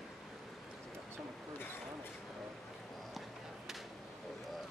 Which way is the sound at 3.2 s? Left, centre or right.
Centre.